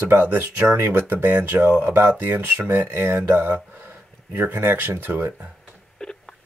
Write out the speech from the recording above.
About this journey with the banjo, about the instrument and your connection to it.